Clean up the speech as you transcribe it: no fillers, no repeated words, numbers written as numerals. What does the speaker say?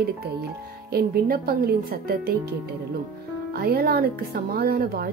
எடுக்கையில் என் விண்ணப்பங்களின் சத்தத்தை கேட்டருளும். அயலானுக்கு சமாதான.